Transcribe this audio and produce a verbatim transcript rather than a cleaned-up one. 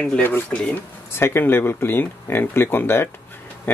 Level clean, second level clean, and click on that.